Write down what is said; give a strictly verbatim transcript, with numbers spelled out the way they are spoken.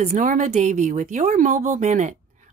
Is Norma Davey with your Mobile Minute.